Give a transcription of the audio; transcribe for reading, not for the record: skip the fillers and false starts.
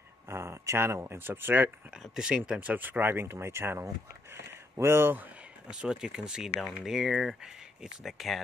channel and subscribe at the same time subscribing to my channel. Well, as what you can see down there, it's the cat.